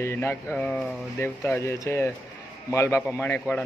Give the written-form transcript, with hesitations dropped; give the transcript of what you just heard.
નાગ દેવતા જે છે માલબાપા માણેકવાળા.